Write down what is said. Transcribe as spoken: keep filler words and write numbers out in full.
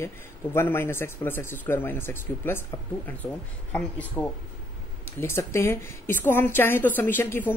है। तो one minus x plus x square minus x cube plus up to and so on हम इसको लिख सकते हैं। इसको हम चाहें तो समीशन की फॉर्म।